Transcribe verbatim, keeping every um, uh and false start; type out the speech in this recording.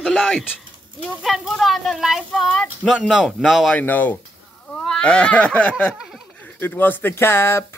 The light. You can put on the light first. No, no, now I know. Wow. It was the cap.